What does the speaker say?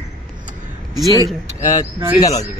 ये सीधा लॉजिक।